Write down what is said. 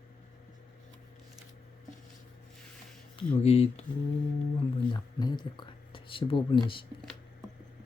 여기도 한번 약분해야 될 것 같아. 15분의 12.